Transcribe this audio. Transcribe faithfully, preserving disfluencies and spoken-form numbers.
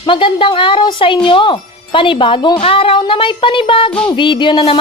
Magandang araw sa inyo! Panibagong araw na may panibagong video na naman.